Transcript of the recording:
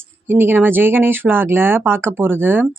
இன்றைக்கி நம்ம ஜெய் கணேஷ் விலாகில் பார்க்க போகிறது.